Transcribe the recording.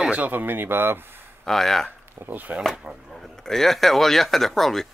Yourself a mini bar. Oh, yeah. I suppose families probably love it. Yeah, well, yeah, they're probably.